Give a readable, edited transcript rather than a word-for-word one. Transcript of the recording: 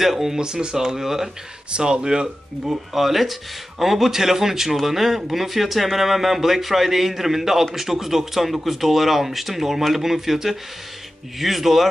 Olmasını sağlıyor bu alet. Ama bu telefon için olanı. Bunun fiyatı hemen hemen ben Black Friday indiriminde 69.99 dolara almıştım. Normalde bunun fiyatı 100 dolar.